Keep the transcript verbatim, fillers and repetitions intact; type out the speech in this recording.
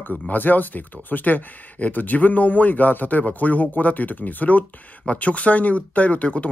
く混ぜ合わせていくと。そして、えっと、自分の思いが例えばこういう方向だというときに、それを、まあ、直裁に訴えるということも。